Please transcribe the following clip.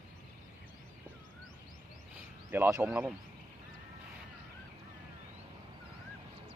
เดี๋ยวรอชมครับผม